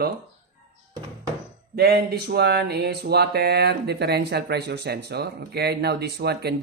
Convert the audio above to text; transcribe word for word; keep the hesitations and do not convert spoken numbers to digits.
Then this one is water differential pressure sensor. Okay, now this one can